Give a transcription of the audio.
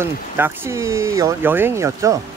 낚시 여행이었죠.